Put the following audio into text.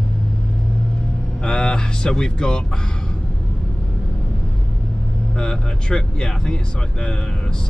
So we've got a trip, yeah, I think it's like the